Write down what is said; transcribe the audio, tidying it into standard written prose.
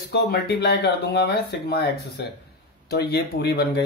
इसको मल्टीप्लाई कर दूंगा मैं सिग्मा एक्स से, तो ये पूरी बन गई।